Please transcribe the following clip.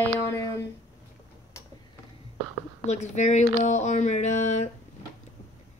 On him. Looks very well armored up.